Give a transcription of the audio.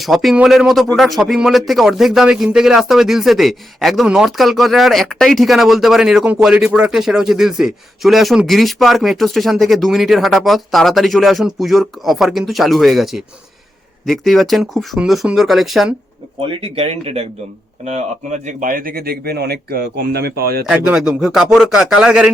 Shopping মলের মতো product shopping মলের থেকে অর্ধেক দামে কিনতে গেলে আসতে হবে দিলসেতে। একদম নর্থ কলকাতার একটাই ঠিকানা বলতে পারেন এরকম কোয়ালিটি প্রোডাক্টের, সেটা হচ্ছে দিলসে। চলে আসুন গিরিশ park metro station থেকে 2 মিনিটের হাঁটা পথ। তাড়াতাড়ি চলে আসুন, পুজোর অফার কিন্তু চালু হয়ে গেছে। দেখতেই পাচ্ছেন খুব সুন্দর সুন্দর collection. Quality guaranteed একদম, মানে আপনারা যে বাইরে থেকে দেখবেন অনেক কম দামে পাওয়া যাচ্ছে। একদম একদম, কাপড় কালার গ্যারেন্টি।